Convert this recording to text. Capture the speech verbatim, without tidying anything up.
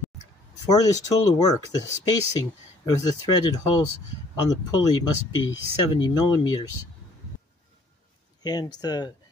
For this tool to work, the spacing of the threaded holes on the pulley must be seventy millimeters. And the